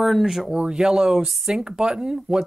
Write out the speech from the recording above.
Orange or yellow sync button. What